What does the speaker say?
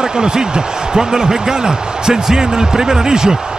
Con los hinchas, cuando los bengalas se encienden el primer anillo.